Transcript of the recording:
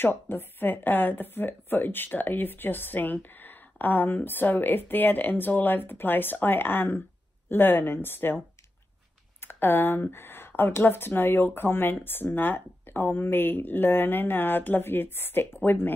Shot the footage that you've just seen. So if the editing's all over the place, I am learning still. I would love to know your comments and that on me learning, and I'd love you to stick with me.